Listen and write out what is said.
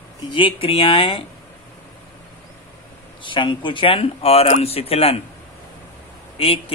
ये क्रियाएं संकुचन और अनुशिथिलन एक के